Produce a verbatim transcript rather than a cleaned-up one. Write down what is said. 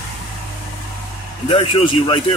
And that shows you right there.